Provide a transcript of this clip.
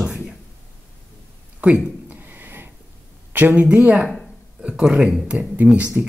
Quindi c'è un'idea corrente di mistica.